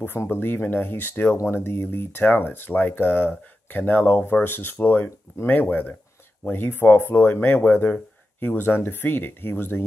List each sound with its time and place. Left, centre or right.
0.0 s speech: left
1.3 s speech: left